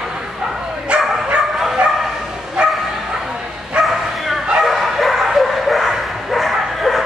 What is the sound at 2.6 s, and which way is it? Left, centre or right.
Bow-wow, centre.